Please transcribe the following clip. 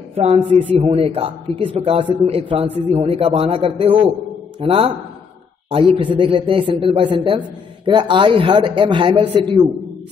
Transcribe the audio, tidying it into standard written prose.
फ्रांसीसी होने का, कि किस प्रकार से तुम एक फ्रांसीसी होने का बहाना करते हो, है ना। आइए फिर से देख लेते हैं sentence by sentence. कह रहा I heard M Hamel say to you.